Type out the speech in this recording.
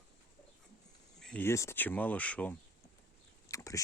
Є чимало що.